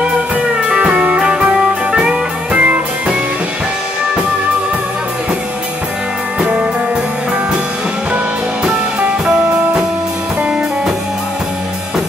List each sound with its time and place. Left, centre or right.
0.7 s music: right
9.2 s music: centre